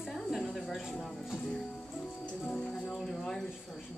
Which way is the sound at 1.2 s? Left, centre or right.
Centre.